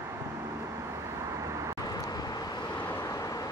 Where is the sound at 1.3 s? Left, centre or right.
Right.